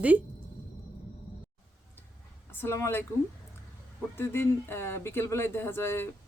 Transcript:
আসসালামু আলাইকুম। প্রতিদিন বিকেলবেলায় দেখা যায়।